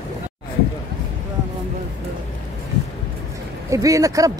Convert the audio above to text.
يبينك ربي.